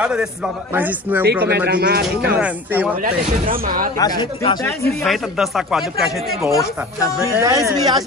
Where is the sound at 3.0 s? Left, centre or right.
Right.